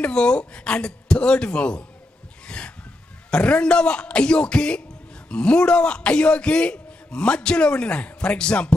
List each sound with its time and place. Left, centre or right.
0.0 s a man's voice: centre
2.4 s a sound: centre
3.3 s a man's voice: centre